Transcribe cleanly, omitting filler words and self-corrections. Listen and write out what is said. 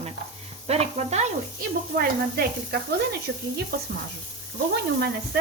Перекладаю і буквально декілька хвилиночок її посмажу. Вогонь у мене